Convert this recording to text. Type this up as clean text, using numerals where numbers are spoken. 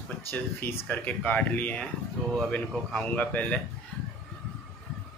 अच्छे से पीस करके काट लिए हैं, तो अब इनको खाऊंगा पहले।